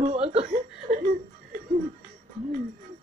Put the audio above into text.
Ang